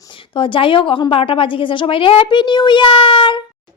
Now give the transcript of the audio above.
তো যাই হোক, এখন 12টা বাজি গেছে, সবাই happy new year.